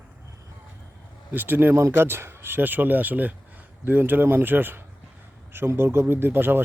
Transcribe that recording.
ব্রিজটির নির্মাণ কাজ শেষ হলে আসলে দুই অঞ্চলের মানুষের সম্পর্ক বৃদ্ধির পাশাপাশি।